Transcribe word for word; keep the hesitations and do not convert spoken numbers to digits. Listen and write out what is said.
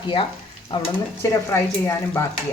അവിടെ നിന്ന് ഇച്ചിരി ഫ്രൈ ചെയ്യാനും ബാക്കിയാണ്.